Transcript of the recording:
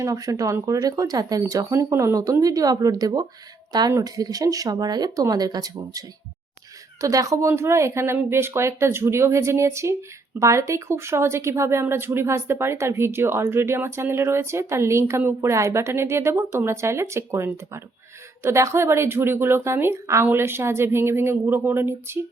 অপশনটা অন করে রেখো, যাতে আমি যখনই কোনো নতুন ভিডিও আপলোড দেবো তার নোটিফিকেশান সবার আগে তোমাদের কাছে পৌঁছায়। তো দেখো বন্ধুরা, এখানে আমি বেশ কয়েকটা ঝুড়িও ভেজে নিয়েছি। বাড়িতেই খুব সহজে কিভাবে আমরা ঝুড়ি ভাজতে পারি তার ভিডিও অলরেডি আমার চ্যানেলে রয়েছে, তার লিঙ্ক আমি উপরে আই বাটনে দিয়ে দেবো, তোমরা চাইলে চেক করে নিতে পারো। তো দেখো, এবার এই ঝুড়িগুলোকে আমি আঙুলের সাহায্যে ভেঙে ভেঙে গুঁড়ো করে নিচ্ছি।